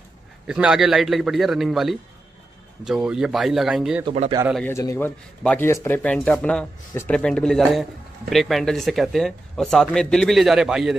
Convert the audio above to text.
इसमें आगे लाइट लगी पड़ी है रनिंग वाली, जो ये भाई लगाएंगे तो बड़ा प्यारा लगेगा जलने के बाद। बाकी ये स्प्रे पेंट है अपना, स्प्रे पेंट भी ले जा रहे हैं, ब्रेक पेंट है जिसे कहते हैं, और साथ में दिल भी ले जा रहे हैं भाई। ये।